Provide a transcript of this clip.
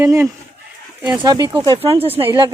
Yan, yan. Ayan, sabi ko kay Francis na ilagay.